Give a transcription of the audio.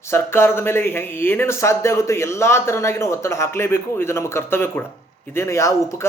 ಸರ್ಕಾರದ ಮೇಲೆ ಏನೇನು ಸಾಧ್ಯ ಆಗುತ್ತೋ ಎಲ್ಲ ಥರನಾಗಿ ನಾವು ಒತ್ತಡ ಹಾಕಲೇಬೇಕು. ಇದು ನಮ್ಮ ಕರ್ತವ್ಯ ಕೂಡ. ಇದೇನು ಯಾವ ಉಪಕಾರ.